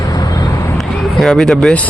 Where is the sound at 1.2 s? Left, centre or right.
Centre.